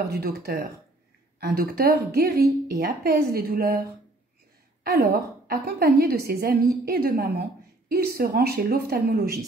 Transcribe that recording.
Du docteur. Un docteur guérit et apaise les douleurs. Alors, accompagné de ses amis et de maman, il se rend chez l'ophtalmologiste.